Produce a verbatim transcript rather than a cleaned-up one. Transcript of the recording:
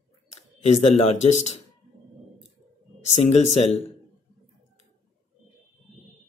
Is the largest single cell.